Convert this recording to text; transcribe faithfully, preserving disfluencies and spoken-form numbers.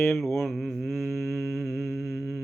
உன்.